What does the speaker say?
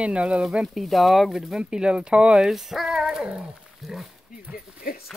And a little wimpy dog with wimpy little toys. He's getting pissed.